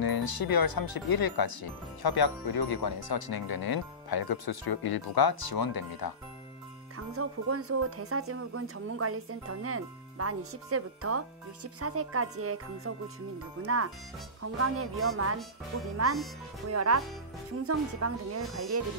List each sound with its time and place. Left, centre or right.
0.0 s speech: left
7.2 s speech: right
16.6 s speech: right